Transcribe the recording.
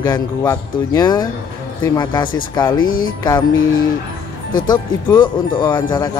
Ganggu waktunya. Terima kasih sekali. Kami tutup, Ibu, untuk wawancara.